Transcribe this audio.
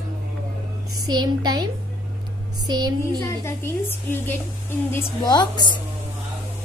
Same time, same. These are the things you get in this box.